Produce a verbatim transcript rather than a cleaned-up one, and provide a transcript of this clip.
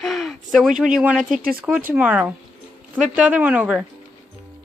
So which one do you want to take to school tomorrow? Flip the other one over.